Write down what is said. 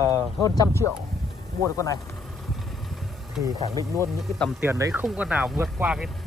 Hơn 100 triệu mua được con này thì khẳng định luôn những cái tầm tiền đấy không con nào vượt qua cái.